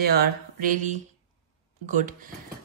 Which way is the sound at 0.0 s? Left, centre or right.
Centre.